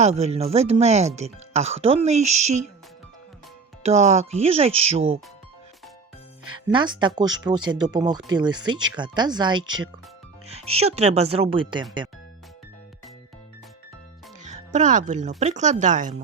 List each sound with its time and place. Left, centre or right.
0.0 s speech: centre
3.8 s speech: centre
6.7 s speech: centre
14.4 s speech: right